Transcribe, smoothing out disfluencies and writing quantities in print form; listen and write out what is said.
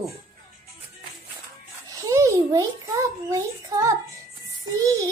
Hey, wake up, wake up. See,